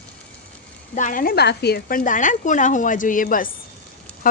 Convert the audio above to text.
દાણાને બાફીએ, પણ દાણા કૂણા હોવા જોઈએ બસ.